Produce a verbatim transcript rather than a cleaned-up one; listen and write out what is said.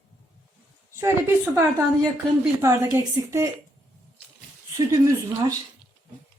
Şöyle bir su bardağına yakın, bir bardak eksik de sütümüz var.